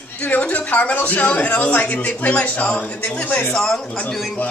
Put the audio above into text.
Dude, I went to a power metal show and I was like, if they play my show, if they play my song, I'm doing.